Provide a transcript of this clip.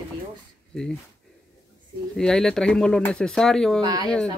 Dios. Sí. Sí, ahí le trajimos lo necesario. Vaya,